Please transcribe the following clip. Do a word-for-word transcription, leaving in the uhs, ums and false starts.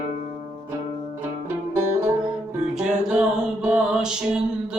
Yüce dağ başında.